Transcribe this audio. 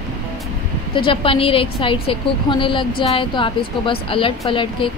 तो जब पनीर एक साइड से कुक होने लग जाए तो आप इसको बस अलट पलट के।